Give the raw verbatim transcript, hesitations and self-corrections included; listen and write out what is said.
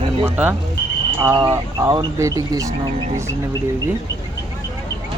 అనమాట. ఆ ఆవును బయటికి తీసిన తీసిన వీడియో ఇది.